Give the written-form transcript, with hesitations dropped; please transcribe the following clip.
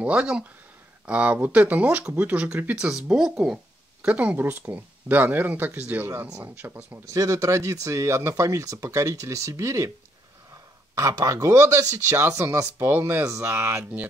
Лагом. А вот эта ножка будет уже крепиться сбоку к этому бруску. Да, наверное, так и сделаю. Ну, сейчас посмотрим. Следуя традиции однофамильца-покорителя Сибири. А погода сейчас у нас полная задница.